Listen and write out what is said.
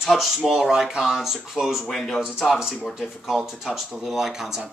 Touch smaller icons, to close windows. It's obviously more difficult to touch the little icons on